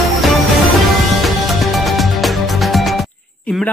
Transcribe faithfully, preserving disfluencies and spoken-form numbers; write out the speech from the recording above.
Imran.